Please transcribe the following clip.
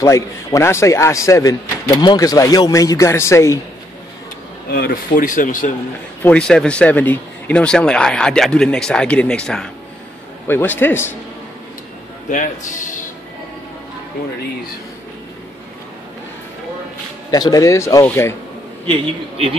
Like, when I say I-7, the monk is like, yo, man, you gotta say the 4770. 4770. You know what I'm saying? I'm like, I do the next time. I get it next time. Wait, what's this? That's one of these. That's what that is? Oh, okay. Yeah, if you